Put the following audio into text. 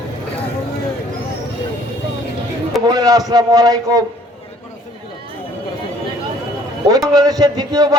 বোনেরা, আসসালামু আলাইকুম। ওই বাংলাদেশের দ্বিতীয়বার।